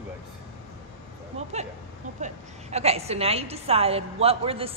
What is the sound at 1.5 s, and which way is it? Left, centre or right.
A woman's voice, right.